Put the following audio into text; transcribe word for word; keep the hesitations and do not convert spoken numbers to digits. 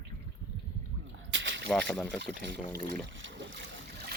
বাসা দান কাকু ঠেঙ্গো মঙ্গোগুলো।